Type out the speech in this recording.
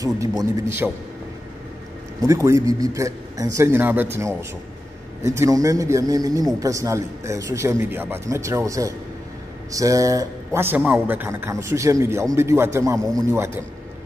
Sɛ odi bɔne bi de hyɛ wo. Obi kɔyɛ biribi pɛ, nsa nyinaa bɛtene wɔ so. Nti no, me deɛ, me nim wo personally, social media, but mɛkyerɛ wo sɛ wasɛm a wobɛka no, ka no social media, wɔn bɛdi w'atɛm ama wɔn ni w'atɛm.